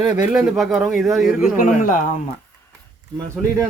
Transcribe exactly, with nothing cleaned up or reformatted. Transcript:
வெளில இருந்து பார்க்க வரவங்க இதுவாக இருக்கணும். இருக்கணும்ல, ஆமாம். நம்ம சொல்லிட்டே.